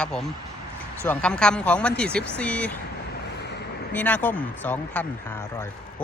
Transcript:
ครับผม ช่วงค่ำๆของวันที่ 14 มีนาคม